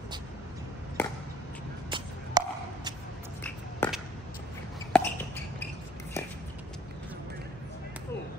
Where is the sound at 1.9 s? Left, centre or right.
Centre.